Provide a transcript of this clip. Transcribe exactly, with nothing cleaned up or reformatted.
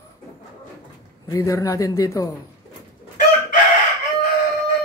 Breeder natin dito.